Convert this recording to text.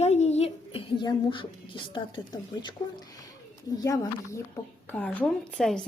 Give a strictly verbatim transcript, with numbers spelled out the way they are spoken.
Я її, я мушу дістати табличку, я вам її покажу. Це.